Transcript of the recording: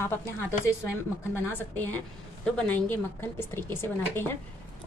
आप अपने हाथों से स्वयं मक्खन बना सकते हैं। तो बनाएंगे मक्खन किस तरीके से बनाते हैं।